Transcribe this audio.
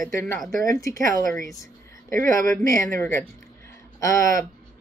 They're not, they're empty calories. They really, but man, they were good.